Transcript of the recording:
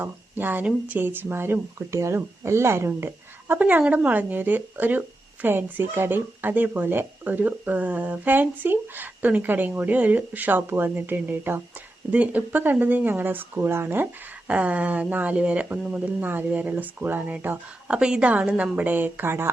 ഞാനും ചേച്ചിമാരും കുട്ടികളും എല്ലാവരും ഉണ്ട്. അപ്പം ഞങ്ങളുടെ മുളഞ്ഞൂർ ഒരു ഫാൻസി കടയും അതേപോലെ ഒരു ഫാൻസിയും തുണിക്കടയും കൂടി ഒരു ഷോപ്പ് വന്നിട്ടുണ്ട് കേട്ടോ. ഇത് ഇപ്പോൾ കണ്ടത് ഞങ്ങളുടെ സ്കൂളാണ്. 4 വരെ, 1 മുതൽ 4 വരെയുള്ള സ്കൂളാണ് കേട്ടോ. അപ്പോൾ ഇതാണ് നമ്മുടെ കട.